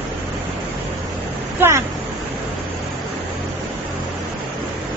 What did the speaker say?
断。